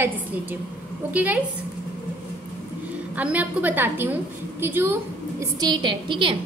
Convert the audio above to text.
Legislative. Okay guys, अब मैं आपको बताती हूँ कि जो स्टेट है, ठीक है,